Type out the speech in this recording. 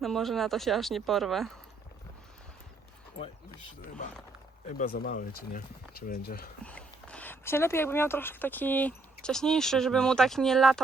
No może na to się aż nie porwę. Oj, już to chyba za mały, czy nie? Czy będzie? Właśnie lepiej, jakby miał troszkę taki ciaśniejszy, żeby mu tak nie latał.